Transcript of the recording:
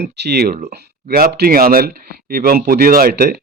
ചെയ്യുകയുള്ളൂ. ഗ്രാഫ്റ്റിംഗ് ആണെങ്കിൽ ഇപ്പം പുതിയതായിട്ട്.